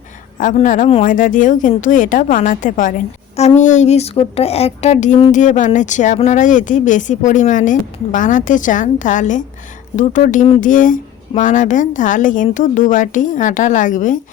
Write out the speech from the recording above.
আপনারা ময়দা দিয়েও কিন্তু এটা বানাতে পারেন। আমি এই বিস্কুটটা একটা ডিম দিয়ে বানাচ্ছি। আপনারা যদি বেশি পরিমাণে বানাতে চান তাহলে দুটো ডিম দিয়ে বানাবেন, তাহলে কিন্তু 2 বাটি আটা লাগবে।